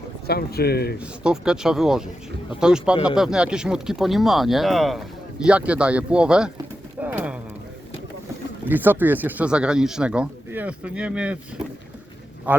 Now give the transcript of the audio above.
Samczyk. Stówkę trzeba wyłożyć. No to już pan na pewno jakieś mutki po nim ma, nie? Tak. Jakie daje? Połowę? Tak. I co tu jest jeszcze zagranicznego? Jest to Niemiec.